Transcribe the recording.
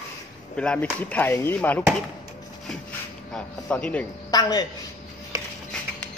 เวลามีคลิปถ่ายอย่างนี้มาทุกคลิป ขั้นตอนที่หนึ่ง ตั้งเลย